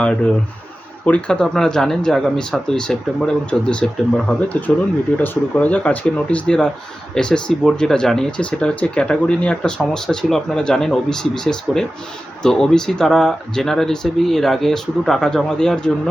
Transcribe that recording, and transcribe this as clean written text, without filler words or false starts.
আর পরীক্ষা তো আপনারা জানেন যে আগামী 7ই সেপ্টেম্বর এবং 14 সেপ্টেম্বর হবে। তো চলুন ভিডিওটা শুরু করা যাক। আজকে নোটিশ দিয়ে এসএসসি বোর্ড যেটা জানিয়েছে সেটা হচ্ছে ক্যাটাগরি নিয়ে একটা সমস্যা ছিল, আপনারা জানেন ওবিসি বিশেষ করে। তো ওবিসি তারা জেনারেল হিসেবেই এর আগে শুধু টাকা জমা দেওয়ার জন্য।